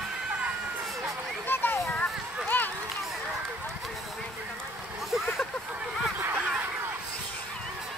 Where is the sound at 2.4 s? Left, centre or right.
Left.